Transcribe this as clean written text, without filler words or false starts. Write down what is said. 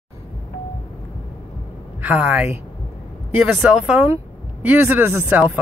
Hi. You have a cell phone? Use it as a cell phone.